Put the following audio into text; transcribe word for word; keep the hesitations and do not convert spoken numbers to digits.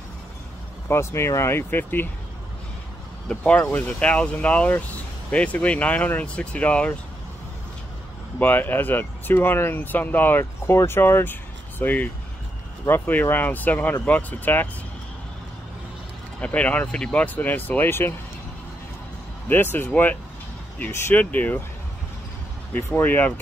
Cost me around eight fifty. The part was a thousand dollars, basically nine hundred and sixty dollars, but it has a two hundred and some dollar core charge, so you roughly around seven hundred bucks with tax. I paid a hundred fifty bucks for the installation. This is what you should do before you have